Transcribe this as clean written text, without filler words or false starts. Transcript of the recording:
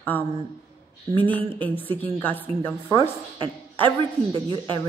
meaning in seeking God's kingdom first, and everything that you ever